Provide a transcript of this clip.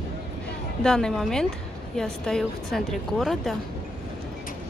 В данный момент я стою в центре города.